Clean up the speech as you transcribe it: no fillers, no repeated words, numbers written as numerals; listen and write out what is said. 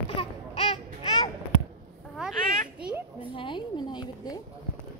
هذا جديد. من هاي بدي.